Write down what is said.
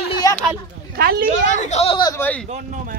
खाली है, खाली है। बस भाई। दोनों में।